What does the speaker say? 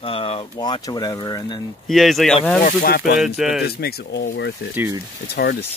watch or whatever, and then Yeah, he's like, I'm having such a bad day. But this makes it all worth it. Dude, it's hard to.